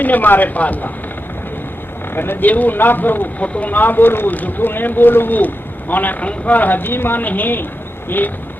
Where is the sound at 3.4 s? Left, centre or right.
Left.